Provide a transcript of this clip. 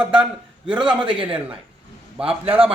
मतदान विरोधामध्ये गेलेलं नाही. आपल्याला.